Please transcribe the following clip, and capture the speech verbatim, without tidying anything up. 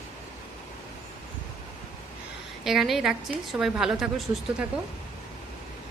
এখানেই রাখছি। সবাই ভালো থাকো, সুস্থ থাকো।